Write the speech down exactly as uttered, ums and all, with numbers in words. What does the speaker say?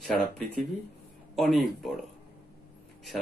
সারা পৃথিবী অনেক বড়।